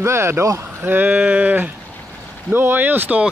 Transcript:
Väder. Några enstaka.